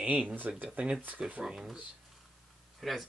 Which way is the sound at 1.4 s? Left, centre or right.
Centre.